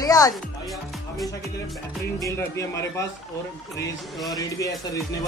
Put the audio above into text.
आज? भाई हमेशा की तरह बेहतरीन डील रहती है हमारे पास और रेट भी ऐसा रीजनेबल।